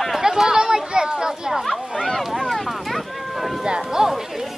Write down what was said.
Just hold them like this. He'll eat them. That.